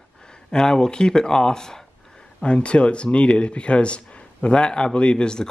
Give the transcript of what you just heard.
And I will keep it off until it's needed, because that, I believe, is the